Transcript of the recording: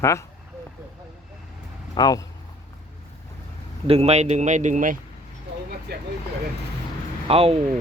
ฮะ เอา ดึงไหม ดึงไหม ดึงไหม เอา